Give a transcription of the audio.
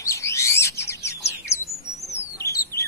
(no speech)